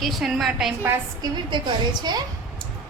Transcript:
વેકેશનમાં ટાઈમપાસ કેવી રીતે કરે છે?